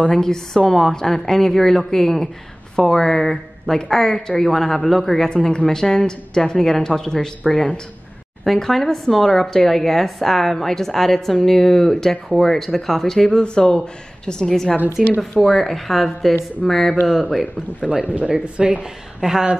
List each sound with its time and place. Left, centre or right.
0.1 s speech: centre
5.5 s speech: centre
15.0 s speech: left
15.4 s speech: centre
17.4 s speech: right